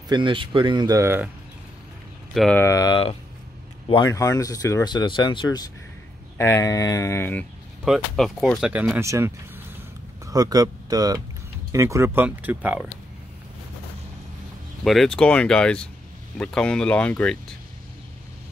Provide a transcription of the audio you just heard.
Finish putting the wiring harnesses to the rest of the sensors, and put, of course, like I mentioned, hook up the intercooler pump to power. But it's going, guys. We're coming along great.